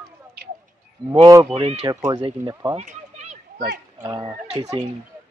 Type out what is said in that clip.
More volunteer project in Nepal, like teaching.